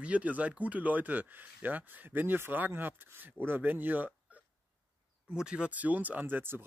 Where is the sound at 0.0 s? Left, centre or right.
Right.